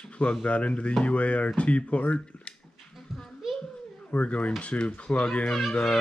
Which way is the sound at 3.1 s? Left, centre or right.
Centre.